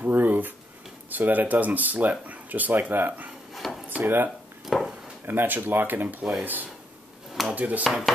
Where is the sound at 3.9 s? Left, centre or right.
Right.